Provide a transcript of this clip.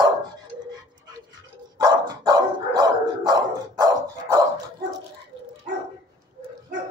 (no speech)